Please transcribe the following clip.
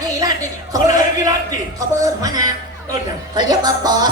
อีลาดนี่ เขา คนไหนกีฬาติ เขาเบิร์หัวหน้า ต้นหยัง เขาเรียกว่าบอ